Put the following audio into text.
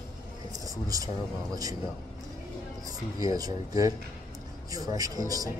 If the food is terrible, I'll let you know. But the food here is very good. It's fresh tasting.